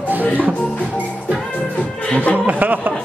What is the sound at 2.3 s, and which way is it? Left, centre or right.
Chuckle, right.